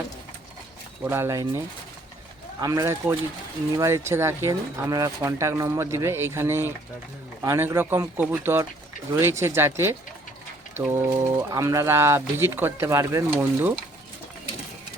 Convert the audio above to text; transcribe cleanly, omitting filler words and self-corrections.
ওরা লাইনে। আপনারা কেউ যদি নিবার ইচ্ছে থাকেন, আপনারা কন্ট্যাক্ট নম্বর দিবে। এখানে অনেক রকম কবুতর রয়েছে যাতে, তো আপনারা ভিজিট করতে পারবেন বন্ধু।